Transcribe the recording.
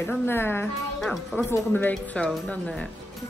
Dan, nou, vanaf volgende week of zo. Dan.